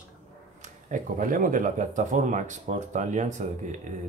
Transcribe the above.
Ecco, parliamo della piattaforma Export Alliance che